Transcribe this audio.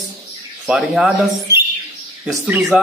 Farinhadas, extrusadas.